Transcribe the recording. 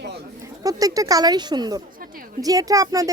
প্রত্যেকটা কালারই সুন্দর, যেটা আপনাদের।